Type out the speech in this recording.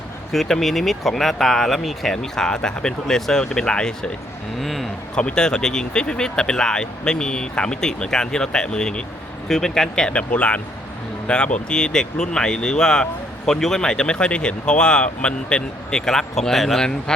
คือจะมีนิมิตของหน้าตาแล้วมีแขนมีขาแต่ถ้าเป็นพวกเลเซอร์มันจะเป็นลายเฉยๆคอมพิวเตอร์เขาจะยิงฟิตฟิตแต่เป็นลายไม่มีสามมิติเหมือนกันที่เราแตะมืออย่างนี้ คือเป็นการแกะแบบโบราณ นะครับผมที่เด็กรุ่นใหม่หรือว่าคนยุคใหม่ๆจะไม่ค่อยได้เห็น เพราะว่ามันเป็นเอกลักษณ์ของแต่ละ เหมือนพระ